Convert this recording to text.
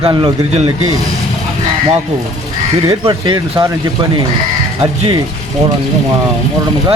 కాలంలో గిరిజనులకి మాకు మీరు ఏర్పాటు చేయండి సార్ అని చెప్పని అర్జీ మూలంగా.